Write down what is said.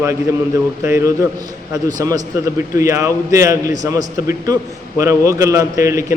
ಆಗಿದೆ ಮುಂದೆ ಹೋಗ್ತಾ ಇರೋದು. ಅದು ಸಮಸ್ತದ ಬಿಟ್ಟು ಯಾವುದೇ ಆಗಲಿ ಸಮಸ್ತ ಬಿಟ್ಟು ಹೊರ ಹೋಗಲ್ಲ ಅಂತ ಹೇಳಲಿಕ್ಕೆ.